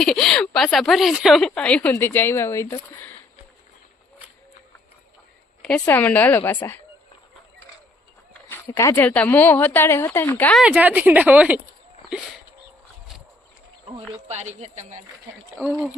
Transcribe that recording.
પાછા ફરે જાઉં, અહીં સુધી જ આવ્યા હોય તો. ખેસવા માંડો, હાલો પાછા. કાજલ તા મોં હતાડે હતાડે કાં જાતી તા હોય. હું રૂપારી છે તમારે. ઓહ.